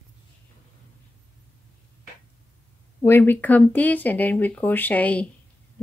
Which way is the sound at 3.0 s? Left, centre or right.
Centre.